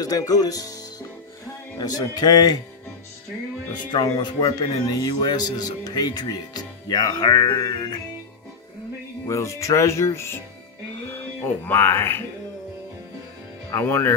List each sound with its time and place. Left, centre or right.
0.0 s speech: left
1.8 s speech: left
4.2 s speech: left
9.3 s speech: left
13.7 s speech: left